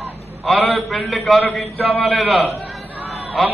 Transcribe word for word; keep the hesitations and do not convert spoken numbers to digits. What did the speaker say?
ఆ రోజు పెళ్లి కానుక ఇచ్చామా లేదా?